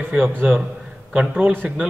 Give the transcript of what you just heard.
If you observe, control signal